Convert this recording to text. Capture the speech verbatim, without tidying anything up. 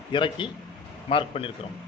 இறக்கி மார்க் பண்ணியிருக்கிறோம்.